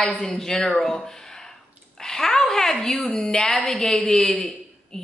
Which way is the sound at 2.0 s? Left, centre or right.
Centre.